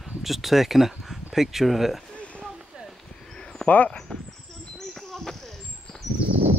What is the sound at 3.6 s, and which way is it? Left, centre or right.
Speech, left.